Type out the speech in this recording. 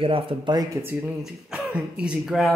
Get off the bike, it's an easy, easy grab.